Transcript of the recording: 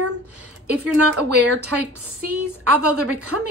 If you're not aware, type C's, although they're becoming